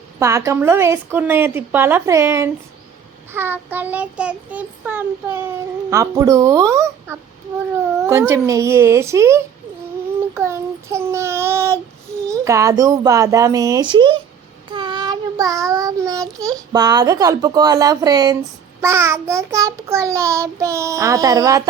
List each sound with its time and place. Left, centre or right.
0.2 s child singing: centre